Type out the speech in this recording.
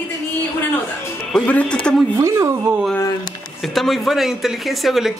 Tení una nota. Oye, pero esto está muy bueno, po, weón. Está muy buena inteligencia colectiva.